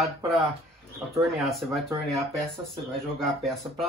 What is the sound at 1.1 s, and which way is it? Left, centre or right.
Speech, centre.